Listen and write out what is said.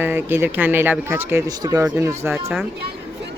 Gelirken Leyla birkaç kere düştü, gördünüz zaten.